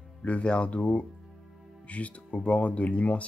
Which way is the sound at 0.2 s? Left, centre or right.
Left.